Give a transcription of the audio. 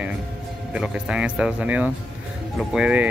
De los que están en Estados Unidos lo puede.